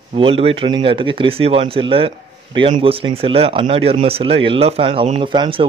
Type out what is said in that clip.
World wide trending ஆகிட்டு இருக்கு. Chris Evans இல்லை, ரியான் கோஸ்லிங்ஸ் இல்லை, அண்ணாடி அர்மஸ் இல்லை, எல்லா ஃபேன் அவங்க ஃபேன்ஸை.